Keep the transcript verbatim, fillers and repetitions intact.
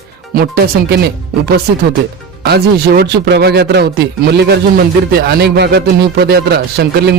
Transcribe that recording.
मोठ्या संख्येने उपस्थित होते. आज ही शेवटची प्रभाग यात्रा होती. मल्लिकार्जुन मंदिर ते अनेक भागातून ही पदयात्रा शंकरलिंग.